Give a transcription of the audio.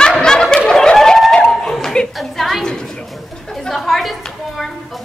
A diamond is the hardest form of